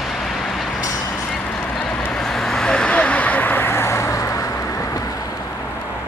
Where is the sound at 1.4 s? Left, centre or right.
Left.